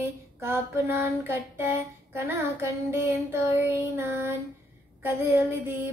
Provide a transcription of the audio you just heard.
காப்பு நான் கட்ட கனா கண்டேன் தோழி நான். கதை எழுதி.